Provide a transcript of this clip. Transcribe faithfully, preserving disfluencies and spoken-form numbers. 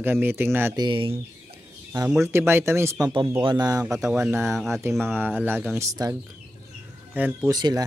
Gamitin nating uh, multivitamins pampambuka ng katawan ng ating mga alagang stag. Ayan po sila.